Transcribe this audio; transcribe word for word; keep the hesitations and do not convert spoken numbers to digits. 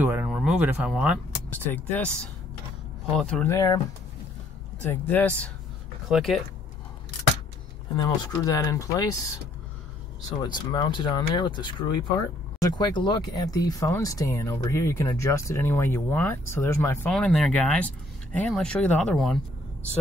It and remove it if I want. Just take this, pull it through there, take this, click it, and then we'll screw that in place so it's mounted on there with the screwy part. There's a quick look at the phone stand over here. You can adjust it any way you want. So there's my phone in there, guys, and let's show you the other one.